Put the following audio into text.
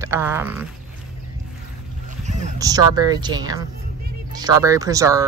Strawberry jam, strawberry preserve.